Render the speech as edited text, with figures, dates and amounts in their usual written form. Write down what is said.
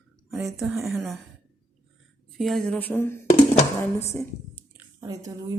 আর এই তো এখন পেঁয়াজ রসুন লইছি। আর এই তো রুই।